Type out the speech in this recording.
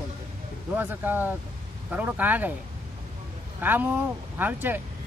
2000 करोड़ कहाँ गए? काम हालचे।